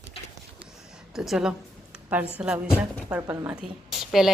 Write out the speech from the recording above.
તો ચલો, પાર્સલ આવ્યું છે પર્પલમાંથી. પહેલાં.